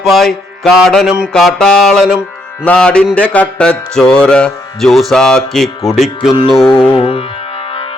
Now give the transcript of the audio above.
പായ് കാടനും കാട്ടാളനും നാടിന്റെ കട്ടച്ചോര ജ്യൂസാക്കി കുടിക്കുന്നു.